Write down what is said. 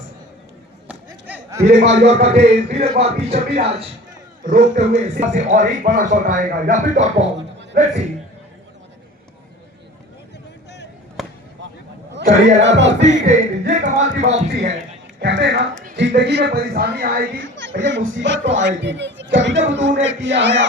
फिर एक बार यॉर्कर गेंद, फिर एक बार पीछे मिराज रोकते हुए से और एक बड़ा शॉट आएगा या फिर dot ball. Let's see. चलिए लगातार तीन गेंद, ये कमाल की वापसी है। कहते हैं ना, जिंदगी में परेशानी आएगी भैया, मुसीबत तो आएगी, जब जब तूने किया है।